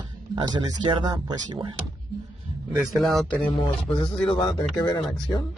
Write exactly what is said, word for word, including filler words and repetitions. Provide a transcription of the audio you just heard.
Hacia la izquierda, pues igual. De este lado tenemos, pues estos sí los van a tener que ver en acción.